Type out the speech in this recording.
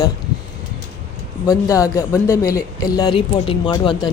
ಬಂದ ಮೇಲೆ ಎಲ್ಲ ರೀಪಾಟಿಂಗ್ ಮಾಡುವ ಅಂತ.